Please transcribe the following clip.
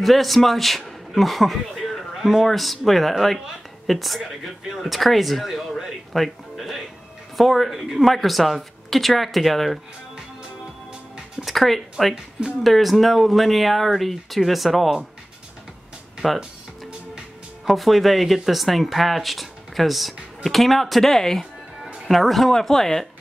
This much more, look at that, like, it's crazy. Like, for Microsoft, get your act together. It's crazy, like, there's no linearity to this at all. But hopefully they get this thing patched, because it came out today and I really want to play it.